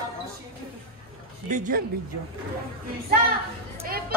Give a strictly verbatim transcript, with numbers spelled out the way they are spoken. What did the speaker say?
Video yan, video.